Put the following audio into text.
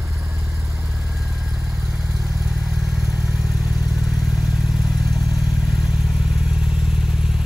(no speech)